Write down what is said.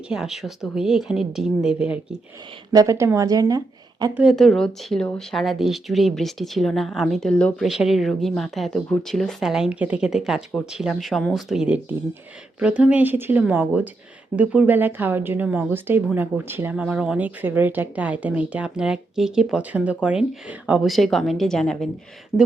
আশ্বস্ত হয়ে এখানে ডিম দেবে আর কি। ব্যাপারটা মজার না? এত এত রোদ ছিল, সারা দেশ জুড়েই বৃষ্টি ছিল না। আমি তো লো প্রেশারের রোগী, মাথা এত ঘুরছিল, স্যালাইন খেতে খেতে কাজ করছিলাম সমস্ত ঈদের দিন। প্রথমে এসেছিল মগজ। দুপুরবেলা খাওয়ার জন্য মগজটাই ভুনা করছিলাম। আমার অনেক ফেভারিট একটা আইটেম এইটা। আপনারা কে কে পছন্দ করেন অবশ্যই কমেন্টে জানাবেন।